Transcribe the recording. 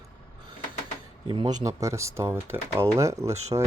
І можна переставити, але лишається.